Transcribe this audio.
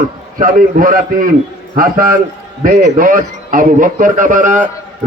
শামীম ঘোড়া 3, হাসান বে 10, আবু বক্কর কাবারা।